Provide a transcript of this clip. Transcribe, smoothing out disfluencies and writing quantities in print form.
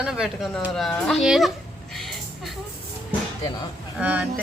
పెట్టుకుందాం రా. ఏది? అంతేనా? అంతే.